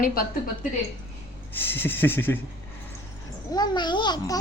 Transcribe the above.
மணி 10:10.